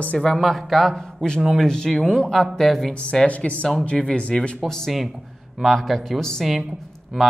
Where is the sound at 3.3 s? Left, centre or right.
Left.